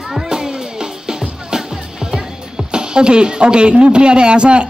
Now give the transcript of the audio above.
Okay, nu bliver det altså.